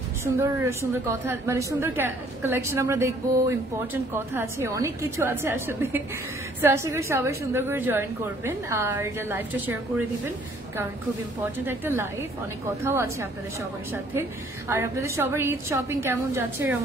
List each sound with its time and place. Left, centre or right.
0.2 s a woman's voice: centre
11.4 s a woman's voice: centre
14.7 s a woman's voice: centre